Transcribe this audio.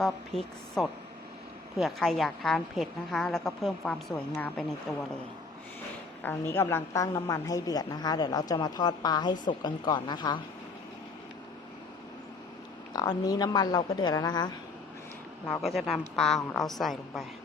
ก็พริกสด เผื่อใครอยากทานเผ็ดนะคะ แล้วก็เพิ่มความสวยงามไปในตัวเลย ตอนนี้กำลังตั้งน้ำมันให้เดือดนะคะ เดี๋ยวเราจะมาทอดปลาให้สุกกันก่อนนะคะ ตอนนี้น้ำมันเราก็เดือดแล้วนะคะ เราก็จะนำปลาของเราใส่ลงไป